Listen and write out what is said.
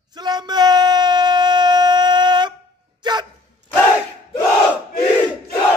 सलामी।